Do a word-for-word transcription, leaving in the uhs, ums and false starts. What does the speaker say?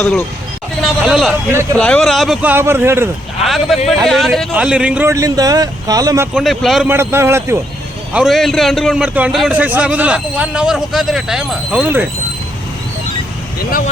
ಧನ್ಯವಾದಗಳು. ಅಲ್ಲಲ್ಲ, ಇದು ಫ್ಲೈಓವರ್ ಆಗ್ಬೇಕು, ಆಗ್ಬಾರ್ದು ಹೇಳ್ರಿ ಇದು. ಆಗ್ಬೇಕು ಬಿಡ್ರಿ, ಆದ್ರೆ ಇದು ಅಲ್ಲಿ ಅಲ್ಲಿ ರಿಂಗ್ ರೋಡ್ಲಿಂದ ಕಾಲಮ್ ಹಾಕೊಂಡೆ ಫ್ಲೈಓವರ್ ಮಾಡತ್ ನಾವ್ ಹೇಳತ್ತೀವಿ. ಅವ್ರು ಏ ಇಲ್ರಿ, ಅಂಡರ್ಗ್ರೌಂಡ್ ಮಾಡ್ತೀವಿ. ಅಂಡರ್ಗ್ರೌಂಡ್ ಸಕ್ಸಸ್ ಆಗೋದಿಲ್ಲ. One hour ಹೋಗದ್ರಿ time. ಹೌದಿಲ್ರಿ? ಇನ್ನ.